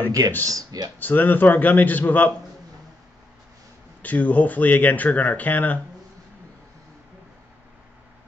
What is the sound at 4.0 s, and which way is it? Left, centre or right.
Speech, left.